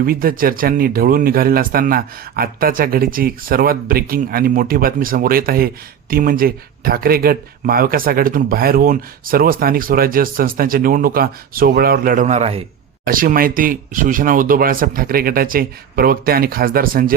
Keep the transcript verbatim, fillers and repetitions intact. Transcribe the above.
विविध चर्चांनी ढवळून निघालेला असताना आत्ताच्या घडीची सर्वात ब्रेकिंग आणि मोठी बातमी समोर येत आहे, ती म्हणजे ठाकरे गट महाविकास आघाडीतून बाहेर होऊन सर्व स्थानिक स्वराज्य संस्थांच्या निवडणुका स्वबळावर लढवणार आहे, अशी माहिती शिवसेना उद्धव बाळासाहेब ठाकरे गटाचे प्रवक्ते आणि खासदार संजय.